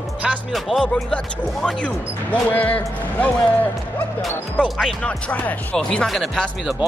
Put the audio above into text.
Pass me the ball, bro. You got two on you. Nowhere. Nowhere. What the? Bro, I am not trash. Oh, if he's not going to pass me the ball.